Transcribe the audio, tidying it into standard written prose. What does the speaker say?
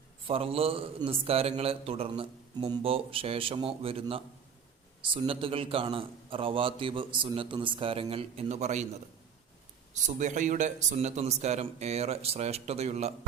ഫർള് നിസ്കാരങ്ങളെ തുടർന്ന് മുമ്പോ ശേഷമോ വരുന്ന സുന്നത്തുകൾക്കാണ് റവാത്തിബ് സുന്നത്ത് നിസ്കാരങ്ങൾ എന്ന് പറയുന്നത്. സുബ്ഹിയുടെ സുന്നത്ത് നിസ്കാരം ഏറെ ശ്രേഷ്ഠതയുള്ള